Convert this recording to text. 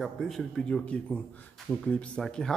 Capricho, ele pediu aqui com um clipe saque.